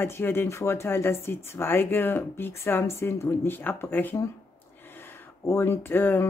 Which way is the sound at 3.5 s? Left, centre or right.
Left.